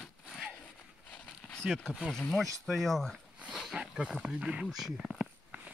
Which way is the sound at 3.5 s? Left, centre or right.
Centre.